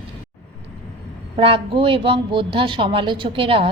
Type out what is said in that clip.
প্রাজ্ঞ এবং বোদ্ধা সমালোচকেরা।